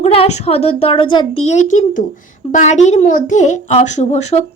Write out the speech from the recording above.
নোংরা সদর দরজা দিয়েই কিন্তু বাড়ির মধ্যে অশুভ শক্তি।